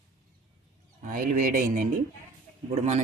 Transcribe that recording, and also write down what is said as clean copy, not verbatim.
Oil వేడైందండి. ఇప్పుడు మనం